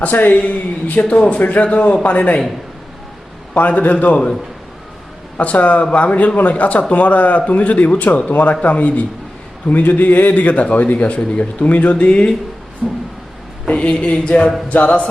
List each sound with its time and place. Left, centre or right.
0.0 s a man's voice: left
3.5 s a man's voice: left
5.4 s a man's voice: left
12.8 s a sound: centre
13.7 s a woman's voice: left